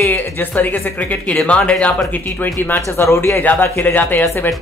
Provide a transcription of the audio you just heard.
जिस तरीके से क्रिकेट की डिमांड है, जहां पर कि T20 matches और ODI ज्यादा खेले जाते हैं, ऐसे में।